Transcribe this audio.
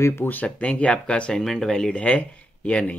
भी पूछ सकते हैं कि आपका असाइनमेंट वैलिड है या नहीं।